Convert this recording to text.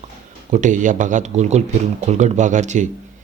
गोटे या भागात गोलगोल फिरून खोलगट भागाचे.